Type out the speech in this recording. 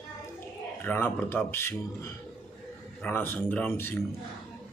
Rana Pratap Singh, Rana Sangram Singh.